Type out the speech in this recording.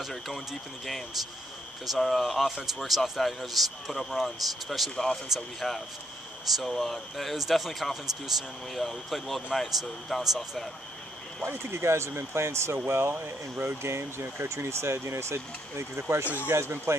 Going deep in the games, because our offense works off that, just put up runs, especially the offense that we have. So it was definitely a confidence booster, and we played well tonight, so we bounced off that. Why do you think you guys have been playing so well in road games? You know, Coach Rooney said, I think the question was you guys have been playing